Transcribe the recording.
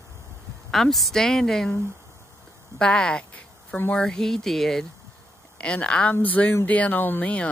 I'm standing back from where he did, and I'm zoomed in on them.